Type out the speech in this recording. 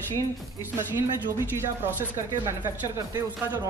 इस मशीन में जो भी चीज़ आप प्रोसेस करके मैन्युफैक्चर करते हैं उसका जो रॉ